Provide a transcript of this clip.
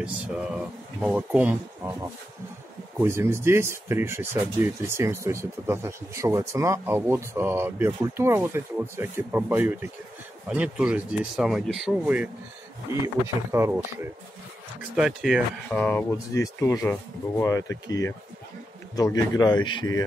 Молоком козьим здесь 3,69, 3,70, то есть это достаточно дешевая цена. А вот биокультура, вот эти вот всякие пробиотики, они тоже здесь самые дешевые и очень хорошие. Кстати, вот здесь тоже бывают такие долгоиграющие.